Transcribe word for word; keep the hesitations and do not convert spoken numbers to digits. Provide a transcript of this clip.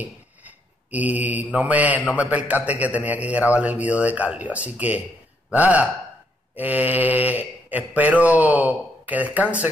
y no me, no me percaté que tenía que grabar el video de cardio. Así que nada, eh, espero que descansen.